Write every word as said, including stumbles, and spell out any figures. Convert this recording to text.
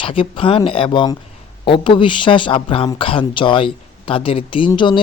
শাকিব খান এবং অপু বিশ্বাস, আব্রাহাম খান জয়, তাদের তিনজনের।